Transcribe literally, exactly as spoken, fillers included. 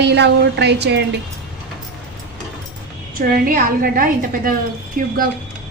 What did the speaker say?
ఇలా కూడా ట్రై చేయండి. చూడండి, ఆలుగడ్డ ఇంత పెద్ద క్యూబ్గా.